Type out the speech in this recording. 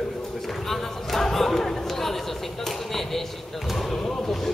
あ、そうなんですよ。せっかくね、練習行ったのに。